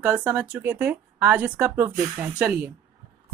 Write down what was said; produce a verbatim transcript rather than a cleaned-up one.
कल समझ चुके थे, आज इसका प्रूफ देखते हैं। चलिए।